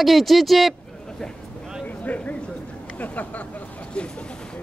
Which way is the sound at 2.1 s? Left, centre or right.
Left.